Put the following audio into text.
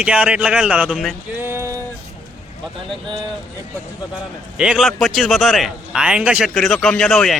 क्या रेट लगाया दादा तुमने? बताने के 1.25 बता रहा मैं. 1,25,000 बता रहे. आएंगा शेतकरी तो कम ज्यादा हो जाएगा.